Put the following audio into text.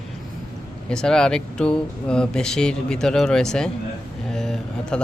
এছাড়া আরেকটু বেশির ভিতরেও রয়েছে, অর্থাৎ।